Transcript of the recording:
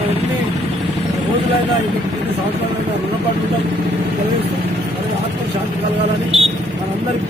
ఎన్ని రోజులైనా, ఎన్ని సంవత్సరాలైనా రుణపడి ఉంటాం తెలియజేస్తూ, మరి ఆత్మశాంతి కలగాలని మనందరికీ.